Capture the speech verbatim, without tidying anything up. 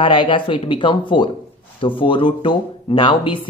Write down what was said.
आएगा so it become four तो four root two now B C.